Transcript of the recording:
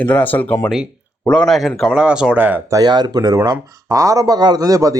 International company, உலகநாயகன் கமலஹாசனோட தயாரிப்பு நிறுவனம். ஆரம்ப காலத்துலேருந்தே.